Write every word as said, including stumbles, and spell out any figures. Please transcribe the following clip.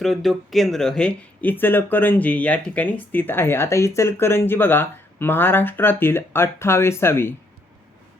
वस्त्रोद्योग केंद्र हे इचलकरंजी या ठिकाणी स्थित आहे. आता इचलकरंजी बघा, महाराष्ट्रातील अठ्ठावीसावी.